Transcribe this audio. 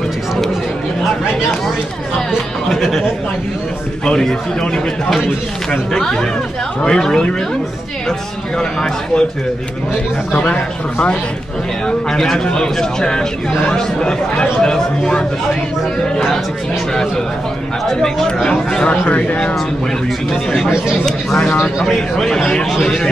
Bodie, if you don't even know which kind of deck you have, are you really ready? That's got a nice flow to it, even though you have to Crobat for 5. Yeah. I imagine you just trash more stuff that does more of the same. I have to keep track of. I have to make sure I don't have Darkrai down. Whenever you too many. Rhinox. How many lands?